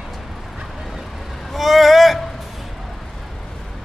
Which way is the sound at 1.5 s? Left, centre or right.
Centre.